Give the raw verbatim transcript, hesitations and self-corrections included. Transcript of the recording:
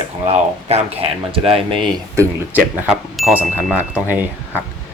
ของเรากล้ามแขนมันจะได้ไม่ตึงหรือเจ็บนะครับ ข้อสำคัญมากต้องให้หัก